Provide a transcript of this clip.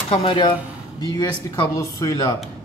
Kamera bir USB kablosuyla.